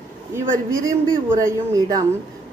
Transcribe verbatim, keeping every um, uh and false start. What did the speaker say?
இவர் விரும்பி உறையும் இடம்.